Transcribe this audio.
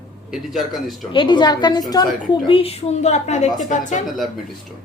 এটি zircon stone. এটি zircon stone, খুবই সুন্দর, আপনারা দেখতে পাচ্ছেন। ল্যাবমেট স্টোন।